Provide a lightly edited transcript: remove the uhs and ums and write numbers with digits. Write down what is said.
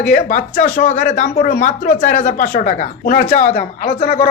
বাচ্চা সহকারে দাম পড়বে মাত্র 4500 টাকা ওনার চাওয়া দাম। আলোচনা করার।